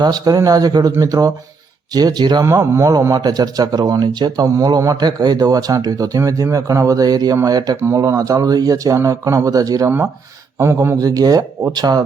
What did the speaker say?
ખાસ કરીને આજે ખેડૂત મિત્રો જે જીરામાં મોલો માટે ચર્ચા કરવાની છે, તો મોલો માટે કઈ દવા છાંટવી? તો ધીમે ધીમે ઘણા બધા એરિયામાં એટેક મોલોના ચાલુ થઈ ગયા છે અને ઘણા બધા જીરામાં અમુક અમુક જગ્યાએ ઓછા.